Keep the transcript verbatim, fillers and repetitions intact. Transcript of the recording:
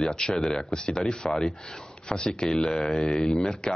Di accedere a questi tariffari fa sì che il, il mercato